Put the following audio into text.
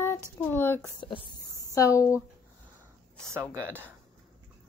That looks so, so good.